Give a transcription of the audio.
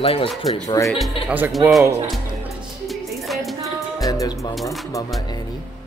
Light was pretty bright. I was like, whoa. They said no. And there's Mama Annie.